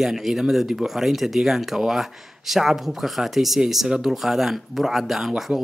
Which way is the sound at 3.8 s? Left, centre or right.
Centre.